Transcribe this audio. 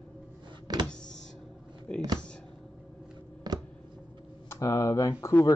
Base, base. Vancouver.